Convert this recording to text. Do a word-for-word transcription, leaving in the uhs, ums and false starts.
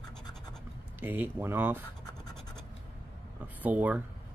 Eight, one off. A four.